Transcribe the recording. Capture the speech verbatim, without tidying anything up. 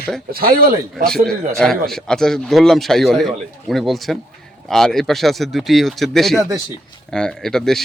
শাহিওয়ালেই percentage না, শাহিওয়ালে। আচ্ছা, ধরলাম শাহিওয়ালে। শাহিওয়ালে। উনি বলছেন। আর এই পাশে আছে দুটি হচ্ছে দেশি। এটা দেশি। হ্যাঁ, এটা দেশি।